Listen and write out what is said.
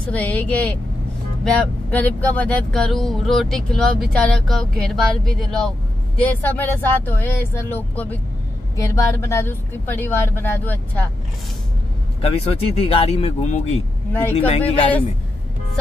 रहेंगे। मैं गरीब का मदद करूँ, रोटी खिलाऊं, बेचारा को घेर बार भी दिलाऊं। जैसा मेरे साथ होए ऐसा लोग को भी घेर बार बना दूं, उसकी परिवार बना दूं। अच्छा, कभी सोची थी गाड़ी में घूमोगी? नहीं, इतनी महंगी गाड़ी में?